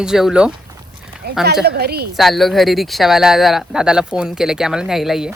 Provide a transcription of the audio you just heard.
जेवलो आमच्या घरी. चाललो घरी. रिक्षावाला दादाला फोन केला की आम्हाला न्यायला ये.